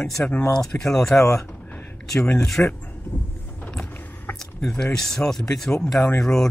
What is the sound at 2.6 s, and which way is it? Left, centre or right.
Speech, left.